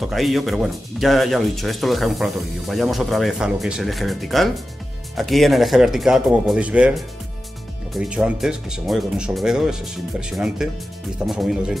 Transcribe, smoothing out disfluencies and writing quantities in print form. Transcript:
Tocaillo, pero bueno, ya lo he dicho, esto lo dejamos para otro vídeo. Vayamos otra vez a lo que es el eje vertical. Aquí en el eje vertical, como podéis ver, lo que he dicho antes, que se mueve con un solo dedo, es impresionante, y estamos moviendo 30.